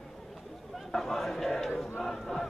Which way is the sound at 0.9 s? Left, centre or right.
Centre.